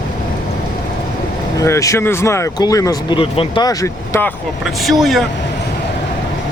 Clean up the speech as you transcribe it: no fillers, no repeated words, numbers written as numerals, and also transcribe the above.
Ще не знаю, коли нас будуть вантажити. Тахо працює.